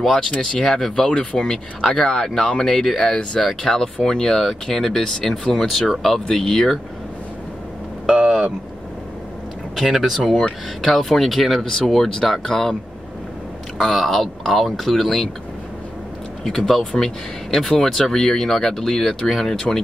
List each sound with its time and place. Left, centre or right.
0.0 s speech: centre
1.1 s speech: centre
8.1 s vehicle: centre
9.8 s speech: centre
10.8 s speech: centre
13.9 s speech: centre
16.4 s speech: centre